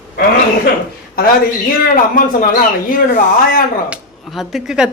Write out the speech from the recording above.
அதாவது ஹீரோயினோட அம்மான்னு சொன்னால அவன் ஹீரோயினோட ஆயான்றான். அதுக்கு.